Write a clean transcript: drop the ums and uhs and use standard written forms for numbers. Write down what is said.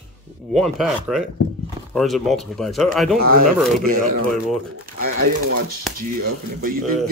One pack, right? Or is it multiple packs? I don't remember opening up Playbook. I didn't watch G open it, but you did.